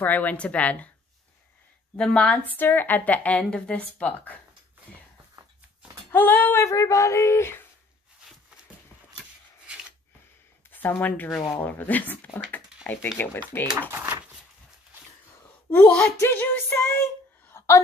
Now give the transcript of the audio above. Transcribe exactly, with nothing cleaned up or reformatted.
Before I went to bed. The monster at the end of this book. Hello, everybody. Someone drew all over this book. I think it was me. What did you say?